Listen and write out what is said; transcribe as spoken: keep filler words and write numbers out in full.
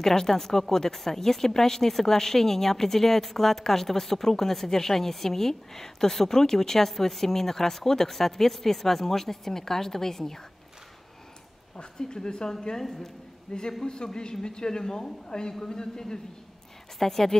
Гражданского кодекса. Если брачные соглашения не определяют вклад каждого супруга на содержание семьи, то супруги участвуют в семейных расходах в соответствии с возможностями каждого из них. Article deux cent quinze. Les époux s'obligent mutuellement à une communauté de vie. Статья.